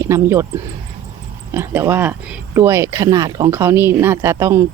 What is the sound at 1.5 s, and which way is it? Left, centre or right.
Speech, centre.